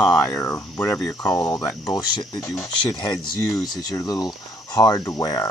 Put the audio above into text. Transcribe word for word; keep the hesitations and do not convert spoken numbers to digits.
or whatever you call all that bullshit that you shitheads use as your little hardware.